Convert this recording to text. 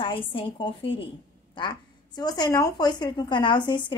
Sai sem conferir, tá? Se você não for inscrito no canal, se inscreva.